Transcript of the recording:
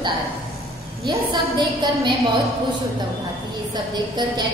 है। यह सब देखकर मैं बहुत खुश होता हूँ। हाथी ये सब देखकर क्या?